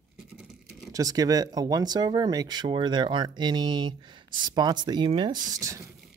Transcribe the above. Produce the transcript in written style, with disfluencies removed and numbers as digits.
Just give it a once over, make sure there aren't any spots that you missed.